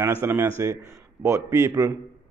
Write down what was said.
Understand what I say? But people,